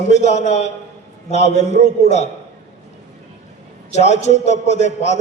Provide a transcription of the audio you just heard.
ಸಂವಿಧಾನ ನಾವೆಲ್ಲರೂ ಕೂಡ ಚಾಚು ತಪ್ಪದೆ ಪಾಲನೆ.